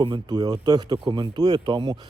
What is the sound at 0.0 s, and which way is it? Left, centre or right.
Speech, centre.